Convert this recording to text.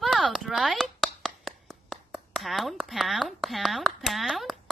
About, right? Pound, pound, pound, pound.